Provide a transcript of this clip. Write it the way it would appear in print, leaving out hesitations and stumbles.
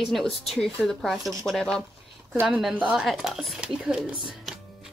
And it was two for the price of whatever, because I'm a member at Dusk, because